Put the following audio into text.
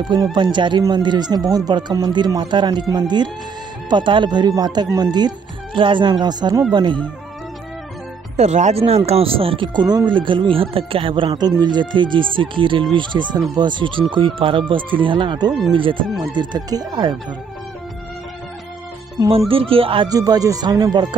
रायपुर में बंजारी मंदिर है, इसमें बहुत बड़का मंदिर, माता रानी के मंदिर, पाताल भैरवी माता के मंदिर राजनांदगांव शहर में बने है। राजनांदगांव शहर के कोनो मिल गलू यहाँ तक के आए बर ऑटो मिल जाथे, जैसे कि railway station, bus stand, कोई पारा बस यहाँ ऑटो मिल जाथे मंदिर तक के आए बर। मंदिर के आजू बाजू सामने बड़का।